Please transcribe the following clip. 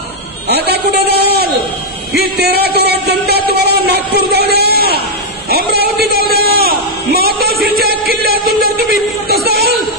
आता कुठे जाल? ही 13 करोड जनता तुम्हाला नागपूर जाऊ द्या, अमरावती जाऊ द्या, मातोश्रीच्या किल्ल्यातून जर तुम्ही असाल.